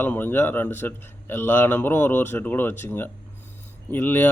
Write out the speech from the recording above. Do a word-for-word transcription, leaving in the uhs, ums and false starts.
முடிஞ்சால் ரெண்டு செட், எல்லா நம்பரும் ஒரு ஒரு செட்டு கூட வச்சுக்கோங்க. இல்லையா?